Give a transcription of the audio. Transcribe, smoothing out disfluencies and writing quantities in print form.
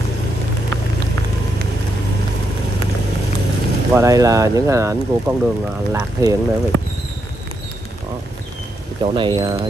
Và đây là những hình ảnh của con đường Lạc Thiện nữa quý vị. Đó. Cái chỗ này.